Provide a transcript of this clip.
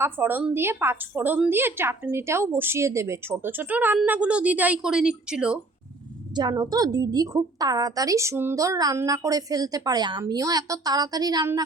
ফোড়ন দিয়ে, পাঁচ ফোড়ন দিয়ে চাটনিটাও বসিয়ে দেবে। ছোট ছোট রান্নাগুলো দিদাই করে নিচ্ছিল। জানো তো, দিদি খুব তাড়াতাড়ি সুন্দর রান্না করে ফেলতে পারে। আমিও এত তাড়াতাড়ি রান্না।